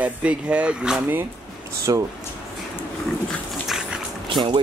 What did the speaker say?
That big head, you know what I mean? So, can't wait.